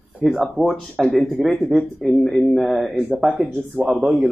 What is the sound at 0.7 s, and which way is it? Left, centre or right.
Speech, centre.